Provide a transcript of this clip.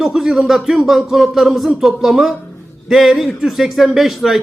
9 yılında tüm banknotlarımızın toplamı değeri 385 lira.